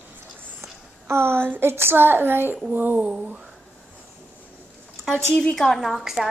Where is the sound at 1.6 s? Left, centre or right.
Right.